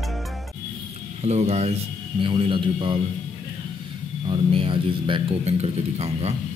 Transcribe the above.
Hello guys, मैं हूं नीलाद्री पाल और मैं आज इस बैग को ओपन करके दिखाऊंगा।